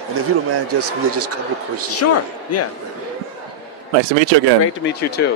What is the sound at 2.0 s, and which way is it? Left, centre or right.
Speech, left.